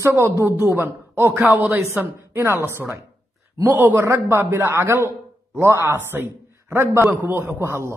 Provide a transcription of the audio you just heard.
Isagoo duuduuban oo kaawadaysan inaa la sudhay. Ma ogo, rag baa bila cagal loo aasay, rag baa kuba wuxuu ku hadlo.